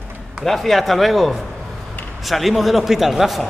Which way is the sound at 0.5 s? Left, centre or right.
Centre.